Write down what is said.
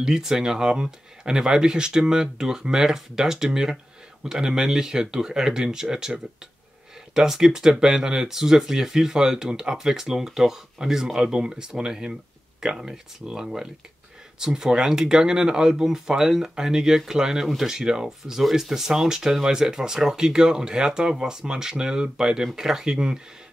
Leadsänger haben, eine weibliche Stimme durch Merve Daşdemir und eine männliche durch Erdinç Ecevit. Das gibt der Band eine zusätzliche Vielfalt und Abwechslung, doch an diesem Album ist ohnehin gar nichts langweilig. Zum vorangegangenen Album fallen einige kleine Unterschiede auf. So ist der Sound stellenweise etwas rockiger und härter, was man schnell bei dem krachigen,